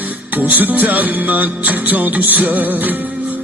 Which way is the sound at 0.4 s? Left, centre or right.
Right.